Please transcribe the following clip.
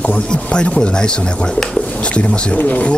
これいっぱいどころじゃないですよね、これ。ちょっと入れますよ。う。